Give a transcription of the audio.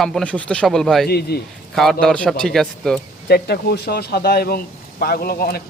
সম্পূর্ণ সুস্থ সবল ভাই? জি জি। খাবার দাবার সব ঠিক আছে তো? চারটা খুব সহ সাদা এবং পাগুলো অনেক।